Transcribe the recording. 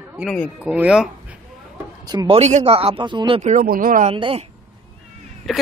이런 게 있고요. 지금 머리가 아파서 오늘 별로 못 놀았는데. 이렇게.